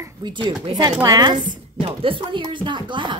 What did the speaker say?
We do. We Is that glass? No, this one here is not glass.